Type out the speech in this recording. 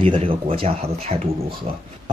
立的这个国家，它的态度如何？